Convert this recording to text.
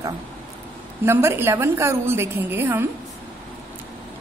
Number 11 का rule देखेंगे हम।